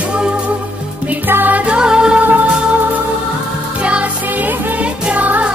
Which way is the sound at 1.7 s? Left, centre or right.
Centre.